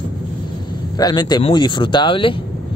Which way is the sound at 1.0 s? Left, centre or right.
Centre.